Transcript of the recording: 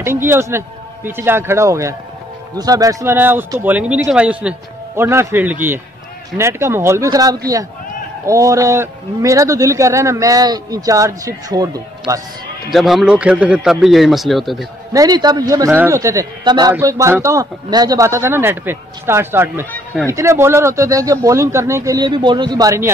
Batting की है उसने, पीछे जाकर खड़ा हो गया, दूसरा बैट्समैन आया उसको बॉलिंग भी नहीं करवाई उसने और ना फील्ड की है, नेट का माहौल भी ख़राब किया। और मेरा तो दिल कर रहा है ना मैं इंचार्ज सिर्फ छोड़ दूं बस। जब हम लोग खेलते थे तब भी यही मसले होते थे। नहीं, तब ये मसले नहीं होते थे। तब मैं आपको एक बात बताऊं, मैं जब आता था ना नेट पे स्टार्ट में इतने बॉलर होते थे कि बॉलिंग करने के लिए भी बॉलरों की बारी नहीं।